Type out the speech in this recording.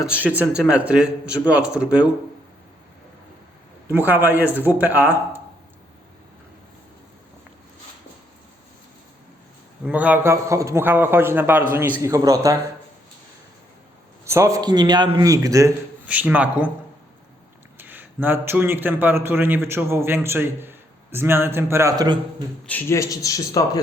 3 cm, żeby otwór był. Dmuchawa jest WPA. Dmuchawa chodzi na bardzo niskich obrotach. Cofki nie miałem nigdy w ślimaku. Na czujnik temperatury nie wyczuwał większej zmiany temperatur. 33 stopnie.